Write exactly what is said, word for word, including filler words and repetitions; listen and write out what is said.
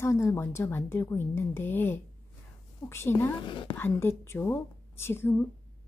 선을 먼저 만들고 있는데 혹시나 반대쪽 지금.